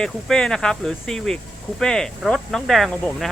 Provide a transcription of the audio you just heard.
Coupe นะครับ หรือ Civic Coupe รถน้องแดงของผมนะ